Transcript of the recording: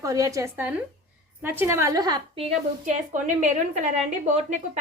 Courier చేస్తాను. నచ్చిన వాళ్ళు హ్యాపీగా బుక్ చేసుకోండి. మెరూన్ కలర్ అండి, బోట్ నెక్.